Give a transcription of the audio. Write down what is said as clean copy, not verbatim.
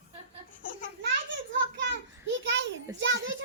नाही ते झोका ही काय जादू.